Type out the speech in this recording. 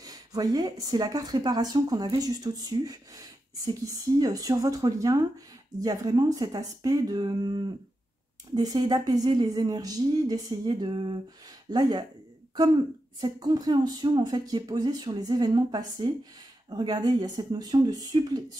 Vous voyez, c'est la carte réparation qu'on avait juste au-dessus. C'est qu'ici, sur votre lien, il y a vraiment cet aspect d'essayer d'apaiser les énergies, d'essayer de... Là, il y a comme cette compréhension en fait qui est posée sur les événements passés. Regardez, il y a cette notion de